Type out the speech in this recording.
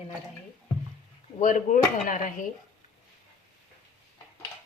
घेणार आहे, वर गूळ ठेवणार आहे.